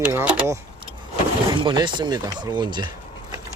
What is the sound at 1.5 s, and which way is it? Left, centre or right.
Speech, centre.